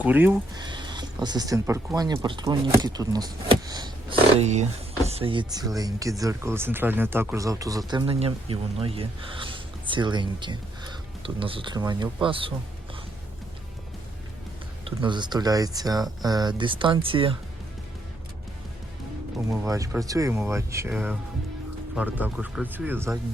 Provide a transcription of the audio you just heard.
Курів, асистент паркування, парктроніки. Тут у нас все є ціленьке. Дзеркало центральне також з автозатемненням, і воно є ціленьке. Тут у нас утримання пасу. Тут у нас виставляється дистанція. Умивач працює, умивач фар також працює, задній.